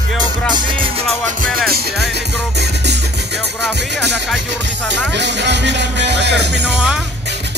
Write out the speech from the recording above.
Geografi melawan PLS ya, ini grup geografi, ada Kajur di sana. Geografi dan PLS. Mr. Pinoa.